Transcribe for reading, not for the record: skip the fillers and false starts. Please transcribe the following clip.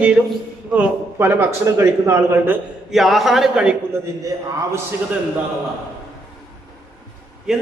പല ഭക്ഷണം കഴിക്കുന്ന ആളുകളുണ്ട്. ഈ ആഹാരം കഴിക്കുന്നതിന്റെ ആവശ്യകത എന്താണെന്നുള്ളതാണ്.